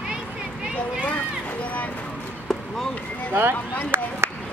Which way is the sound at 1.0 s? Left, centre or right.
Left.